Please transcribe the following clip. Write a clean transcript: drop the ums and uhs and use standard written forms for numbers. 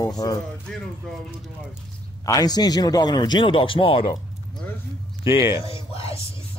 Her. Gino's dog looking like? I ain't seen Gino dog in the room. Gino dog small though. Is he? Yeah. Why she